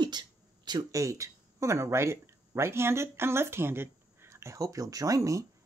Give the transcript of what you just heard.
8 to 8. We're going to write it right-handed and left-handed. I hope you'll join me.